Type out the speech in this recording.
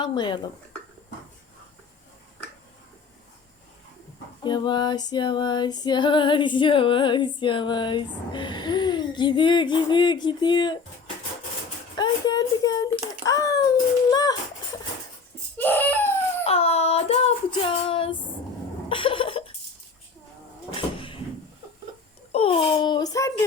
Almayalım. Yavaş yavaş yavaş yavaş yavaş. Gidiyor gidiyor gidiyor. Ay geldi geldi geldi. Allah! Aa, ne yapacağız? Oo, sen de.